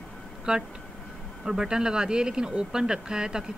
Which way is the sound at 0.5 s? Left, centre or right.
Centre.